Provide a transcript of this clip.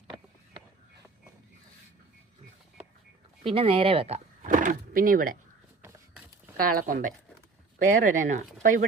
പിന്നെ നേരെ വെക്കാം. പിന്നെ ഇവിടെ കാളക്കൊമ്പൻ വേറൊരെണ്ണമാണ്. അപ്പം ഇവിടെ.